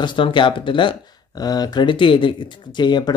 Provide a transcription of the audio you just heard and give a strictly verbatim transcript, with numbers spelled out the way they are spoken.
Interest on capital credit ചെയ്ത് ചെയ്യപ്പെടുന്ന.